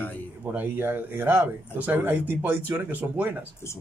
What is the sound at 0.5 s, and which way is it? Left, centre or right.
Speech, right.